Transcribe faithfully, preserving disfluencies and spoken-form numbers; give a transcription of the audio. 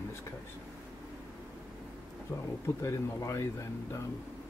In this case. So we'll put that in the lathe and um,